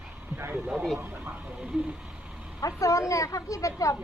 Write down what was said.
หยุดแล้วดิ เขาโซนเนี่ยเขาที่ประจวบ